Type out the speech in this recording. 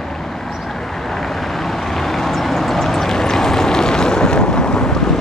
(no speech)